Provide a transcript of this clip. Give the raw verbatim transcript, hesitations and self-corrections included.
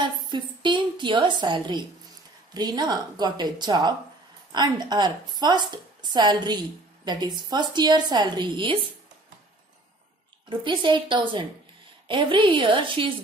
Her fifteenth year salary. Reena got a job and her first salary, that is first year salary, is rupees eight thousand. Every year she is